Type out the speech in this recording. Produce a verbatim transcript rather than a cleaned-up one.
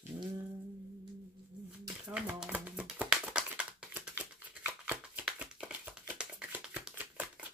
Mm, come on.